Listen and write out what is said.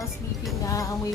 Sleeping na amoy.